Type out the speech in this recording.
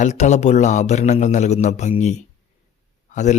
കാൽത്തള പോലുള്ള ആഭരണങ്ങൾ നൽകുന്ന ഭംഗി.